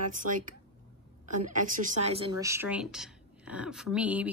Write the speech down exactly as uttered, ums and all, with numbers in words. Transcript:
That's like an exercise in restraint uh, for me.